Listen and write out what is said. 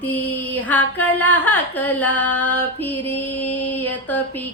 ती हाकला हाकला फिरी येत.